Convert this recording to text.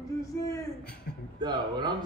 Just saying. No, what I'm